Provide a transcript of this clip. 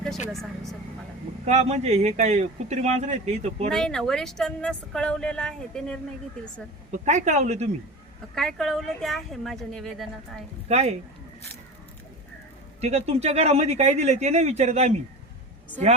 कशाला सांगू सर तुम्हाला? मग का म्हणजे हे काय कुत्री मांजर आहेत का इथं पोरं? नाही ना, वरिष्ठांना कळवलेलं आहे, ते निर्णय घेतील सर. मग काय कळवलं तुम्ही? काय कळवलं ते आहे माझ्या निवेदनात आहे. काय ते का तुमच्या घरामध्ये काय दिलंय ते नाही विचारत आम्ही. सर.